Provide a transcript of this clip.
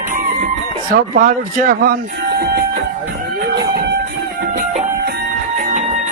সব পাহাড় উঠছে এখন।